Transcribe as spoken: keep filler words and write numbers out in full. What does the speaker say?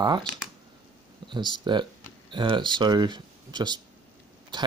Is that uh, so? Just.